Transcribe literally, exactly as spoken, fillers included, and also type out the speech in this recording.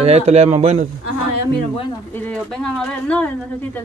Esto le llaman buenos. Ajá, ellos miren, bueno. Y le digo, vengan a ver, no, él necesita.